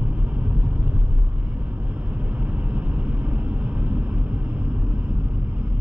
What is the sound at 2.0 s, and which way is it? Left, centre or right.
Vehicle, right.